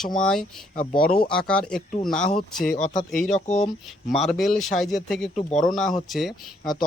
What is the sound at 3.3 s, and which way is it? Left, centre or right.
Speech, left.